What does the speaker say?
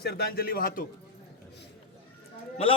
श्रद्धांजली वाहतो. मला.